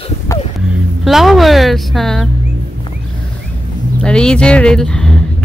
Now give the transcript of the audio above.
Flowers, হ্যাঁ। আর এই যে রেল।